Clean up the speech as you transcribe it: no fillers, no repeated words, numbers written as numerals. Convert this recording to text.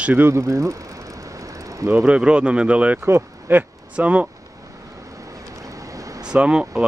Ide u dubinu. Dobro je, brod nam je daleko. E, samo.